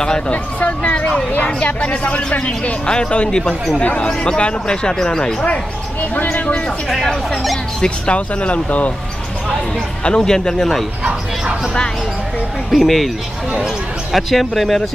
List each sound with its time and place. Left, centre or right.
0.3 s speech: left
6.3 s speech: left
7.1 s speech: centre
8.1 s speech: left
10.0 s speech: centre
12.7 s speech: centre
14.1 s speech: centre